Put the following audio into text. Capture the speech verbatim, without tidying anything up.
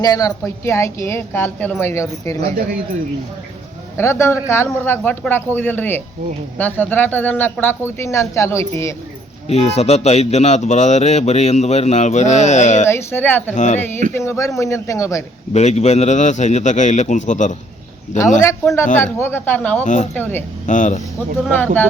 ಏನಾರು ಪೈಕಿ ಹಾಕಿ ಕಾಲ್ ತೆಲು ಮಾಡಿದೇವ್ರಿ, ರಿಪೇರಿ ಮಾಡಿ. ರದ್ದು ಅಂದ್ರೆ ಕಾಲ್ ಮುರಿದಾಗ ಬಟ್ ಕೊಡಾಕ್ ಹೋಗಿದಿಲ್ರಿ. ನಾ ಸದ್ರಾಟದನ್ನ ಕೊಡಾಕ್ ಹೋಗ್ತೀನಿ, ನಾನು ಚಾಲು ಐತಿ. ಈಗ ಸತತ ಐದು ದಿನ ಆತು ಬರೋದ್ರಿ. ಬರೀ ಇಂದ್ ಬರ್ರಿ, ನಾಳೆ ಬರ್ರಿ. ಐದು ಐದು ಸರಿ ಆತ್ರಿ. ಬರೀ ಈ ತಿಂಗಳು ಬರ್ರಿ, ಮುಂದಿನ ತಿಂಗಳು ಬರ್ರಿ. ಬೆಳಿಗ್ಗೆ ಬಂದ್ರೆ ಅಂದ್ರೆ ಸಂಜೆ ತನಕ ಇಲ್ಲೇ ಕುಣ್ಸ್ಕೊತಾರ. ಅವ್ರ್ಯಾಕ್ ಕೊಂಡತ್ತಾರ, ಹೋಗತ್ತಾರ, ನಾವ ಕುಂತೇವ್ರಿ. ಹಾಂ ರೀ. ಕೂತ್ರು ಅರ್ಧ.